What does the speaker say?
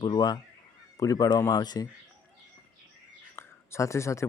પૂરી પાડવામાં આવશે. સાથે સાથે.